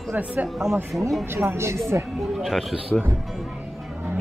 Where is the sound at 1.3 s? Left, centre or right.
Right.